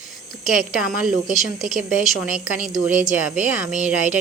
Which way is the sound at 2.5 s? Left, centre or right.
Centre.